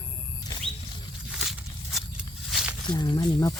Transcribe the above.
ย่างมานี่มา